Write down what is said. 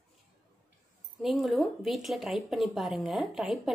நீங்களும் வீட்டில் ட்ரை பண்ணி பாருங்கள். ட்ரை பண்ணி.